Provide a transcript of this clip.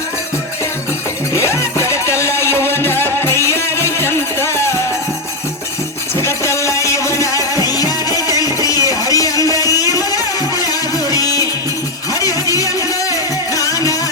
ಏ ಜಗತ್ತೆಲ್ಲ ಇವನ ಕೈಯಾಗೈತಂತ, ಜಗತ್ತೆಲ್ಲ ಇವನ ಕೈಯಾಗೈತಂತ್ರಿ. ಹರಿ ಅಂದ್ರ ಈ ಮಗನ ಕುಳ್ಯಾಗುರಿ, ಹರಿ ಹರಿ ಅಂದ್ರ ನಾನ.